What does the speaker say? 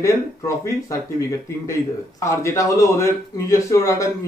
Medal, trophy, certificate তিনটেই দেবে। আর যেটা হলো ওদের নিজস্ব, ওরা একটা।